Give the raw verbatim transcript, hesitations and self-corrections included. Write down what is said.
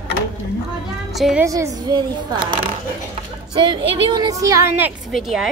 So this is really fun. So if you want to see our next video,